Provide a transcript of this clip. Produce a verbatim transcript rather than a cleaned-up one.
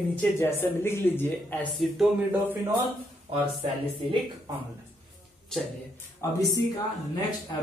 नीचे जैसे में लिख लीजिए एसिटोमिडोफिनॉल और सैलिसिलिक अम्ल। चलिए अब इसी का नेक्स्ट।